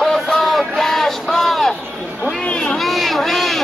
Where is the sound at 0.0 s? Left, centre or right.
Centre.